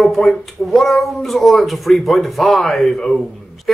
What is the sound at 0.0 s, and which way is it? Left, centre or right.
Speech, centre.